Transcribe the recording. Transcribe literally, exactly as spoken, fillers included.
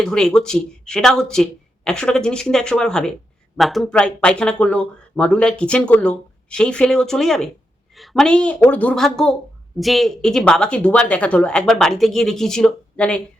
ধরে এগোচ্ছি, সেটা হচ্ছে একশো টাকার জিনিস কিন্তু একশো বার ভাবে। বাথরুম প্রায় পায়খানা করলো, মডুলার কিচেন করলো, সেই ফেলে ও চলে যাবে। মানে ওর দুর্ভাগ্য যে এই যে বাবাকে দুবার দেখাতে হলো, একবার বাড়িতে গিয়ে দেখিয়েছিল, জানে।